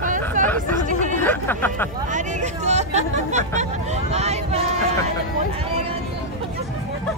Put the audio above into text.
ファンサービスしてくれる。ありがとう。バイバイ。ありがとう。